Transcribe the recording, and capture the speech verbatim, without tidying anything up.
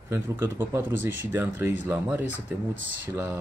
Pentru că după patruzeci de ani trăiți la mare, să te muți la